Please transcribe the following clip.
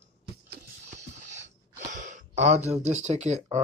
Odds of this ticket are